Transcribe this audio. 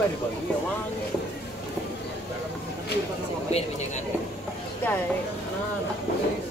Ri bangngia mange. Jai, anak-anak.